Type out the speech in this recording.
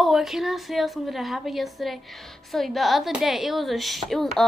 Oh, can I say something that happened yesterday? So the other day, it was